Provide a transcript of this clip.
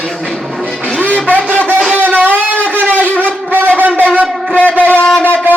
ಈ ಭದ್ರಕೋಟೆಯ ನಾಯಕನಾಗಿ ಉದ್ಭವಗೊಂಡ ಉಗ್ರ ಭಯಾನಕ.